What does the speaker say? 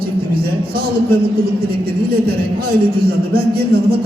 Çiftimize sağlık ve mutluluk dileklerini ileterek aile cüzdanını ben gelin hanıma.